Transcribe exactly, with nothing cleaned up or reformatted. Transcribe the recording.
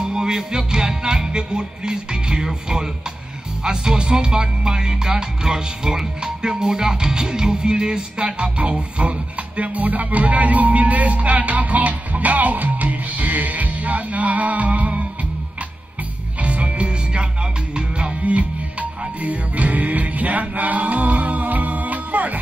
If you cannot be good, please be careful. I saw so bad mind and grudgeful. Them woulda kill you for less than a poundful. Them woulda murder you for less than a cup. Yo, you now. So this gonna be right. And they break you now. Murder.